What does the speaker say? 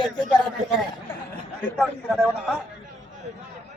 என்ன வச்சுக்கிறானே இவனா?